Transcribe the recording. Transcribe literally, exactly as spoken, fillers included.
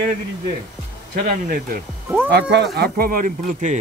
얘네들이 이제 자라는 애들. Aqua, aquamarine blue tail.